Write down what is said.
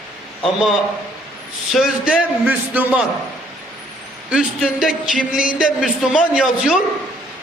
Ama sözde Müslüman, üstünde kimliğinde Müslüman yazıyor.